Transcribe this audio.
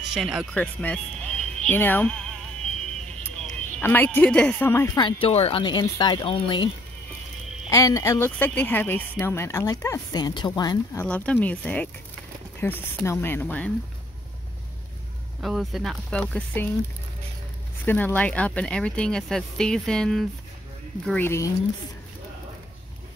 Of Christmas, you know. I might do this on my front door on the inside only. And it looks like they have a snowman. I like that Santa one. I love the music. Here's a snowman one. Oh, is it not focusing? It's gonna light up and everything. It says seasons greetings.